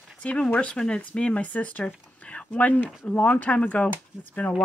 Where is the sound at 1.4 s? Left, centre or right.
Left.